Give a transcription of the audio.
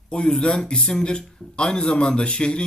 O yüzden isimdir. Aynı zamanda şehrin